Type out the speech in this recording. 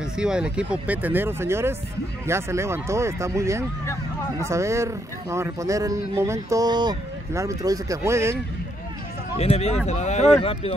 Defensiva del equipo petenero, señores. Ya se levantó, está muy bien. Vamos a ver, vamos a reponer el momento. El árbitro dice que jueguen. Viene bien, se la da ahí rápido.